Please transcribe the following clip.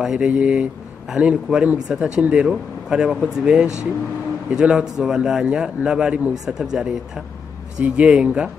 Twahereye ahanini ku bari mu gisata c'indero kuko ari abakozi benshi, ejo naho tuzobandanya n'abari mu bisata vya leta vyigenga.